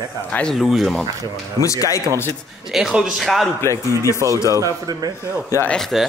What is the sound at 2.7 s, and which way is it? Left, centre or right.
Speech, centre.